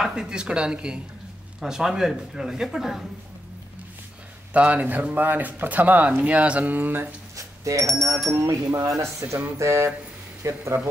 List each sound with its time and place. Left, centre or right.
0.0 s speech: centre
4.6 s speech: right
7.3 s a sound: right
7.8 s speech: centre
8.5 s speech: right